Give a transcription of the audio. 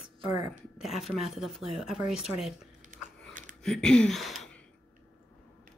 Or the aftermath of the flu. I've already started.